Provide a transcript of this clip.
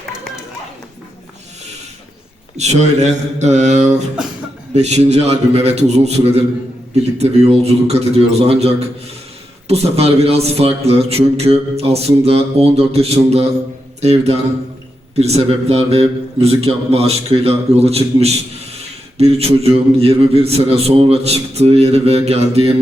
Şöyle, beşinci albüm, evet, uzun süredir birlikte bir yolculuk kat ediyoruz ancak bu sefer biraz farklı. Çünkü aslında 14 yaşında evden bir sebepler ve müzik yapma aşkıyla yola çıkmış bir çocuğun 21 sene sonra çıktığı yeri ve geldiği